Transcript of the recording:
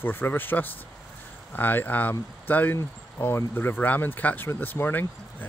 Forth Rivers Trust. I am down on the River Almond catchment this morning.